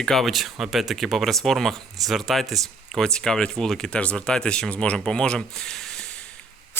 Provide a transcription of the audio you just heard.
Цікавить, опять-таки, по прес-формах, звертайтесь. Кого цікавлять вулики, теж звертайтесь, чим зможемо, поможемо.